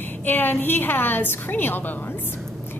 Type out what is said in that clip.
And he has cranial bones.